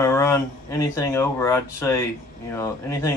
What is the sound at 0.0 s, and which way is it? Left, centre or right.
Speech, centre.